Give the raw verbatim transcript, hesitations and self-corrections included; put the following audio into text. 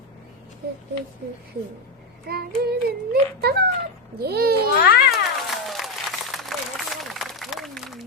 흐흐흐흐. 하나, 둘, 셋, 넷, 다섯! 예! 와!